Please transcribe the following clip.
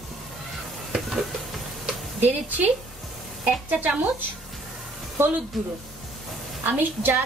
দিয়ে দিচ্ছি 1 চা চামচ হলুদ গুঁড়ো। আমি যা